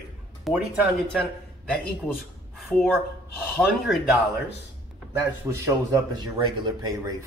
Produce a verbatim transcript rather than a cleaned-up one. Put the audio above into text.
forty times your ten, that equals four hundred dollars. That's what shows up as your regular pay rate.